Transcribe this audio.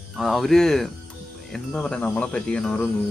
അവർ എന്താ പറയുക, നമ്മളെ പറ്റിക്കാൻ ഓരോ.